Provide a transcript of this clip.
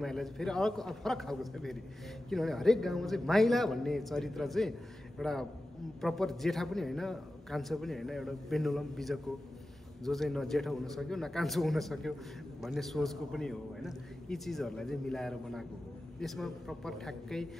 माइला चाहिँ फेरि अर्को फरक खालको छ फेरि, किनभने हरेक गाउँमा चाहिँ माइला भन्ने चरित्र चाहिँ एउटा प्रपर जेठा पनि होइन, कान्छो पनि होइन, एउटा पेन्डुलम बिजको जो चाहिँ न जेठो हुन सक्यो न कान्छो हुन सक्यो भन्ने सोचको पनि हो होइन। यी चिजहरूलाई चाहिँ मिलाएर बनाएको हो। यसमा प्रपर ठ्याक्कै।